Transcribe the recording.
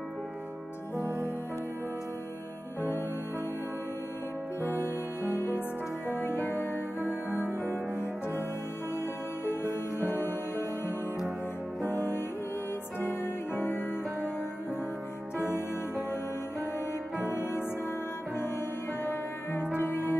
Deep peace to you, deep peace to you, deep peace of the earth to you.